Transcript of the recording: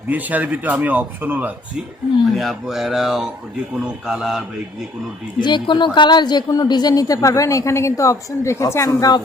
বিয়ের শাড়ির ভিতরে আমি অপশনও রাখছি, মানে এরা যে কোনো কালার বা যে কোনো ডিজাইন, যে কোনো কালার যে কোনো ডিজাইন নিতে পারবেন। এখানে কিন্তু অপশন রেখেছে, আমরা।